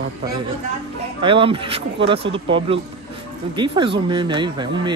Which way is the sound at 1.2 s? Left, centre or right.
Centre.